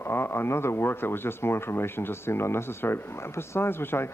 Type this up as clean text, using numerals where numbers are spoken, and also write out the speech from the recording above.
Another work that was just more information just seemed unnecessary. Besides which,